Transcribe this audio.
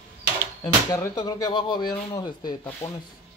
En mi carrito creo que abajo había unos tapones.